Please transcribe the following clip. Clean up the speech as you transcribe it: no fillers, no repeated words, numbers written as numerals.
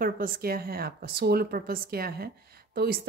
Purpose क्या है, आपका सोल पर्पस क्या है। तो इस